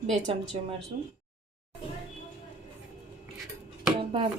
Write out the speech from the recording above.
2 ચમચી ઉમેરશું. ત્યારબાદ.